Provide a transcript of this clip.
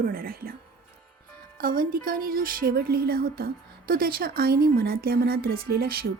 राहिला. अवंतिकाने जो शेवट लिहिला होता तो त्याच्या आईने मनातल्या मनात रचलेला शेवट.